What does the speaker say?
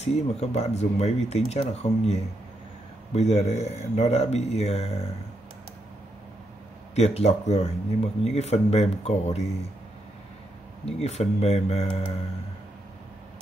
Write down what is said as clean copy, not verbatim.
Sĩ mà các bạn dùng máy vi tính chắc là không nhỉ. Bây giờ đấy, nó đã bị tiệt lọc rồi, nhưng mà những cái phần mềm cổ thì những cái phần mềm.